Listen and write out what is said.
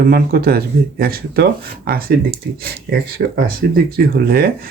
মান কত আসবে? 180 ডিগ্রি। 180 ডিগ্রি হলে